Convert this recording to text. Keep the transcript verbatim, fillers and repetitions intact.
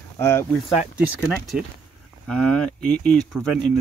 Uh, with that disconnected, uh, it is preventing the